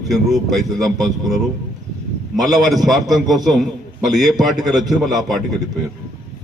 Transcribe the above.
వచ్చిండ్రు, పైసలు సంపాదించుకున్నారు. మళ్ళీ వారి స్వార్థం కోసం మళ్ళీ ఏ పార్టీకి వచ్చారు, మళ్ళీ ఆ పార్టీకి వెళ్ళిపోయారు.